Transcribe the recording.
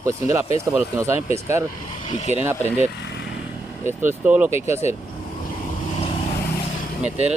Cuestión de la pesca, para los que no saben pescar y quieren aprender. Esto es todo lo que hay que hacer. Meter.